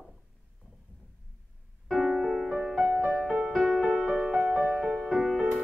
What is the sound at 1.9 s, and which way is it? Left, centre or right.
Music, centre.